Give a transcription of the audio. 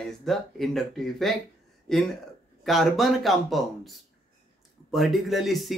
Is the inductive effect. In carbon compounds, particularly.